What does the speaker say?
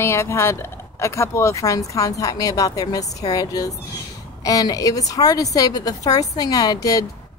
I've had a couple of friends contact me about their miscarriages, and it was hard to say, but the first thing I did